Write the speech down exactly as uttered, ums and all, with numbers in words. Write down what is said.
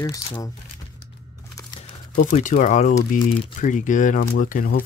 So hopefully too, our auto will be pretty good. I'm looking hopefully.